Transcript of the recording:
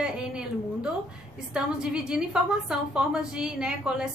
En el mundo. Estamos dividindo informação, formas de, né, colecionar.